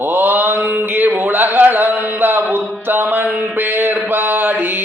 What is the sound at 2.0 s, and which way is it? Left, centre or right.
Music, right.